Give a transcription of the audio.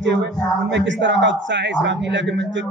हुए, उनमें किस तरह का उत्साह है इस रामलीला के मंच।